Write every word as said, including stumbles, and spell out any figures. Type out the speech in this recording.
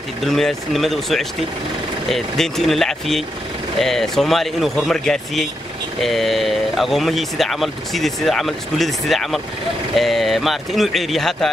Dulmiyaasnimada uu soo ceshtay, deyntii inuu la cafiyey, Soomaaliya inuu horumar gaarsiiyey, agoomihii sida camal, dugsiyadii sida camal, iskuullada sida camal, maaragtay inuu ceeriyo hataa.